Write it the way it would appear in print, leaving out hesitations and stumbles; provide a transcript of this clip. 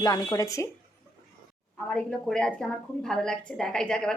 আমি করেছি। আমার এগুলো করে আজকে আমার খুবই ভালো লাগছে। দেখাই যাক এবার।